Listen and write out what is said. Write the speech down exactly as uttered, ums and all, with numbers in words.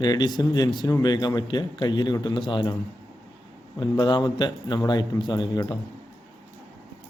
ലേഡീസിനും ജെൻസിനും ഉപയോഗിക്കാൻ പറ്റിയ കയ്യിൽ കിട്ടുന്ന സാധനമാണ്. ഒൻപതാമത്തെ നമ്മുടെ ഐറ്റംസാണ് ഇത് കേട്ടോ.